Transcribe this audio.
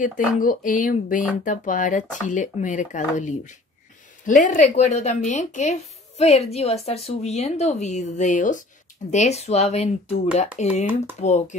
Que tengo en venta para Chile, Mercado Libre. Les recuerdo también que Fergie va a estar subiendo videos de su aventura en Pokémon.